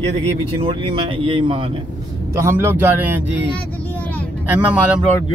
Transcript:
ये देखिए पीछे नूरलीम है, ये ईमान है। तो हम लोग जा रहे हैं जी MM आलम रोड।